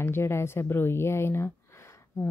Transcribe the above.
जेह्ड़ा ऐ सै भरोई गेआ इ'नां।